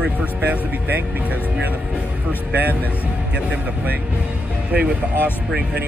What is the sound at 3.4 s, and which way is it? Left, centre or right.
Speech, right.